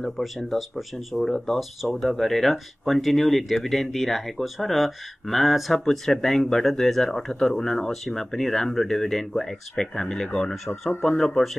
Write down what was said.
15%, 10%, 16, 10, 14 गरेर continually dividend दिइराखेको छ र माछापुच्छ्रे ब्याङ्कबाट 2078-79मा पनि राम्रो डिभिडेन्डको एक्सपेक्ट हामीले गर्न सक्छौँ। 15%